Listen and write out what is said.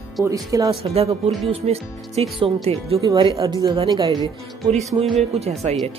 और इसके अलावा श्रद्धा कपूर की उसमें 6 सॉन्ग थे जो कि हमारे अरिजीत दादा ने गाए थे। और इस मूवी में कुछ ऐसा ही है।